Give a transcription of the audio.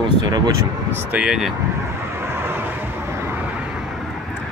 Полностью в рабочем состоянии.